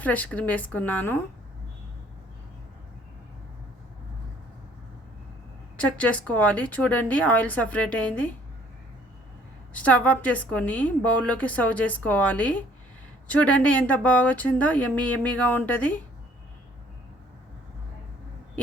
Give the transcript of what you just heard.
Fresh cream వేసుకున్నాను. Check చేసుకోవాలి. చూడండి, ఆయిల్ సపరేట్ అయింది. స్టవ్ ఆఫ్ చేసుకొని బౌల్లోకి సర్వ్ చేసుకోవాలి. చూడండి ఎంత బాగా వచ్చిందో, ఎమ్మీ ఎమ్మీగా ఉంటుంది.